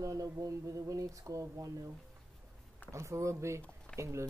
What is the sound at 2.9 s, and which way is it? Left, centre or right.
Speech, right.